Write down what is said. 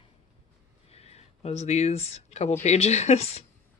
Was these couple pages.